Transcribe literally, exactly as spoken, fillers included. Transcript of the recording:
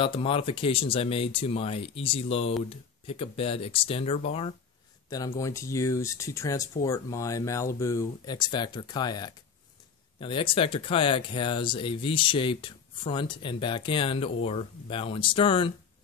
About the modifications I made to my EZLoad pickup bed extender bar that I'm going to use to transport my Malibu X-Factor kayak. Now the X-Factor kayak has a V-shaped front and back end, or bow and stern.